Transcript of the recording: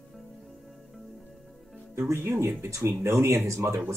The reunion between Noni and his mother was